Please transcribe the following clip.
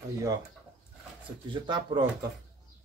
Aí, ó. Isso aqui já tá pronto, ó.